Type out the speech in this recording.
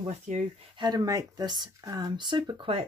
With you how to make this super quick.